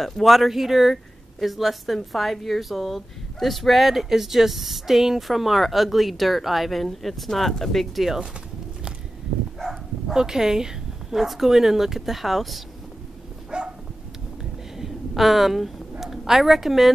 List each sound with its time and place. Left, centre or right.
0.0 s a woman's voice: centre
9.6 s bow-wow: centre
10.1 s speech: centre
13.5 s dog: centre
14.4 s a sound: centre
16.0 s a woman's voice: centre